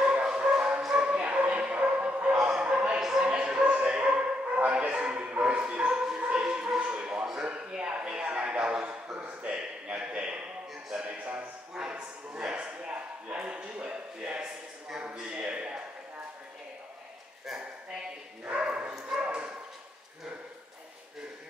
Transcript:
Up the time, Yeah, thank you. Oh, thanks. I might do it. Stay. I'm guessing you notice your stays are usually longer. Yeah, they It's are. $9 per stay, not day. Does that make sense? I see. Yeah. Yeah. Yeah, I would do it. Yeah. Because it's a long stay, yeah, but not for a day, okay. Back. Thank you. No problem. Good. Thank you. Good.